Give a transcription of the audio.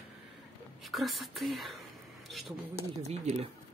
И красоты, чтобы вы ее видели.